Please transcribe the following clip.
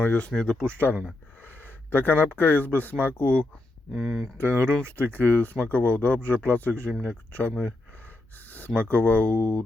Jest niedopuszczalne. Ta kanapka jest bez smaku. Ten rumsztyk smakował dobrze, placek ziemniaczany smakował.